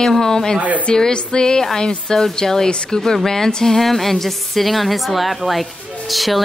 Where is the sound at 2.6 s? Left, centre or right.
Left.